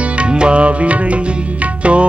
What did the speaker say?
மாவிலை.